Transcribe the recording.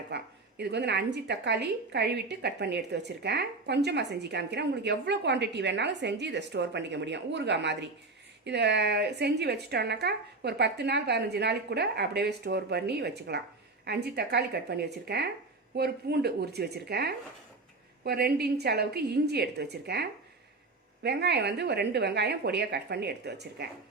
இருக்கும். இதுக்கு வந்து நான் 5 தக்காளி கழுவிட்டு கட் பண்ணி எடுத்து வச்சுருக்கேன். கொஞ்சமாக செஞ்சு காமிக்கிறேன். உங்களுக்கு எவ்வளோ குவான்டிட்டி வேணாலும் செஞ்சு இதை ஸ்டோர் பண்ணிக்க முடியும். ஊறுகாய் மாதிரி இதை செஞ்சு வச்சுட்டோம்னாக்கா ஒரு 10 நாள் 15 நாளைக்கு கூட அப்படியே ஸ்டோர் பண்ணி வச்சுக்கலாம். 5 தக்காளி கட் பண்ணி வச்சுருக்கேன். ஒரு பூண்டு உரித்து வச்சுருக்கேன். ஒரு 2 இன்ச் அளவுக்கு இஞ்சி எடுத்து வச்சுருக்கேன். வெங்காயம் வந்து ஒரு 2 வெங்காயம் பொடியாக கட் பண்ணி எடுத்து வச்சுருக்கேன்.